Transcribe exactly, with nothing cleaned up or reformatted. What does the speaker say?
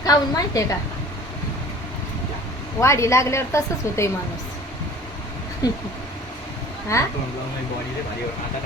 काहून माहितीये का, वाढी लागल्यावर तसंच होतंय माणूस. हा. बॉडी भारी. आता.